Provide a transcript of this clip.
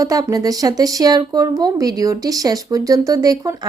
আপনাদের সাথে শেয়ার করব। ভিডিওটি শেষ পর্যন্ত দেখুন।